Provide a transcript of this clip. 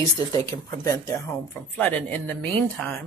That they can prevent their home from flooding. In the meantime,